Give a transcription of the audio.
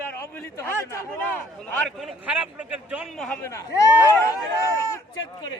আর অবহেলিত হবে না, আর কোনো খারাপ লোকের জন্ম হবে না। উচ্ছেদ করে।